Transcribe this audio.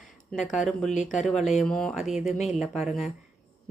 இந்த கரும்புள்ளி கருவளையமோ அது எதுவுமே இல்லை பாருங்கள்.